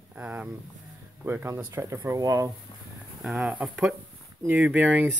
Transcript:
Work on this tractor for a while. I've put new bearings.